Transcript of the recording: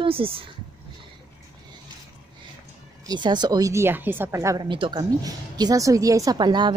Entonces, quizás hoy día esa palabra me toca a mí, quizás hoy día esa palabra.